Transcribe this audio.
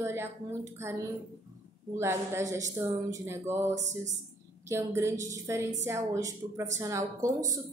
Olhar com muito carinho o lado da gestão de negócios, que é um grande diferencial hoje para o profissional consultor.